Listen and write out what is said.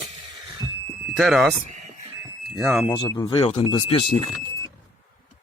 I teraz ja może bym wyjął ten bezpiecznik.